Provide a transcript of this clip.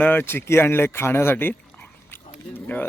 चिकी आणले खाण्यासाठी.